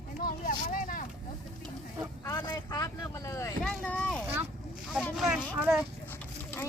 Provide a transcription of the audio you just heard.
ให้น้องเลือกมาเลยนะ เอาเลยครับเลือกมาเลย ได้เลย เอาเลยเอาเลย